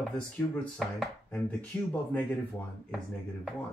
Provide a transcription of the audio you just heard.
This cube root sign, and the cube of negative 1 is negative 1.